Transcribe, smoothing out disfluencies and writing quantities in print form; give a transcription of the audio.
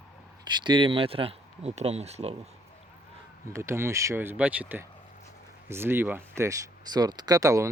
4 метра у промислових. Бо тому що, ось бачите, зліва теж сорт.